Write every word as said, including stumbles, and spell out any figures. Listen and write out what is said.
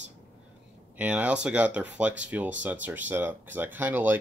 And I also got their flex fuel sensor set up because I kind of like